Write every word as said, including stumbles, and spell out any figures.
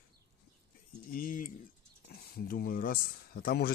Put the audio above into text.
І думаю, раз. А там уже.